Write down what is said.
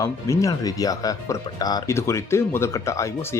விஞ்ஞான ரீதியாக கூறப்பட்டார். இது குறித்து முதற்கட்ட ஆய்வு.